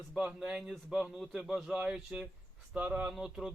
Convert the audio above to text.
Незбагненні збагнути бажаючи, старанно.